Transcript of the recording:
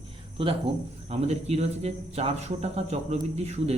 তো দেখো, আমাদের কি রয়েছে যে 400 টাকা চক্রবৃদ্ধি সুদে।